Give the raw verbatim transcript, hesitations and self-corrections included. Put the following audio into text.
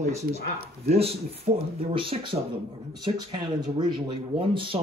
Places. Wow. This, four, there were six of them, six cannons originally, one sunk.